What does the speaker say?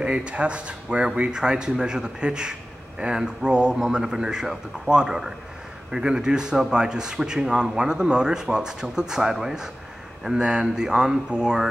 A test where we try to measure the pitch and roll moment of inertia of the quadrotor. We're going to do so by just switching on one of the motors while it's tilted sideways, and then the onboard